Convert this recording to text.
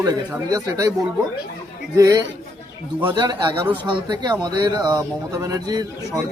বলে গেছে। আমি জাস্ট এটাই বলবো যে 2011 সাল থেকে আমাদের মমতা ব্যানার্জির সরকার।